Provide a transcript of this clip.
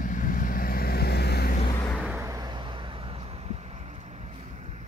(no speech)